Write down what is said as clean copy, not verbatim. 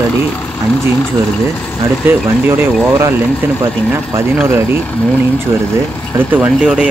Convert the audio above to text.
அடி 5 இன்ச் வருது. அடுத்து வண்டியோடைய ஓவரால் லென்த்துன்னு பார்த்தீங்கன்னா 11 அடி 3 இன்ச் வருது. அடுத்து வண்டியோடைய